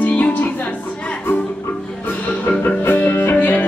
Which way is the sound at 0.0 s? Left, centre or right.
Left.